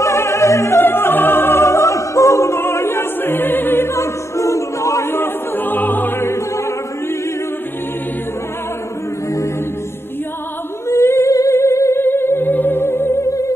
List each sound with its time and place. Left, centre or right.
0.0 s opera: left
0.7 s music: left
2.6 s music: left
3.9 s music: left
5.0 s music: left
10.9 s humming: left
12.0 s music: left